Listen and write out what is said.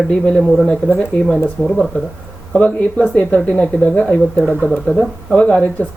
D ಬೆಲೆ 3ನ್ನು ಹಾಕಿದಾಗ A minus 3 ಬರ್ತದೆ. ಅವಾಗ A plus A 13 ಹಾಕಿದಾಗ 52 ಅಂತ ಬರ್ತದೆ. ಅವಾಗ RHS.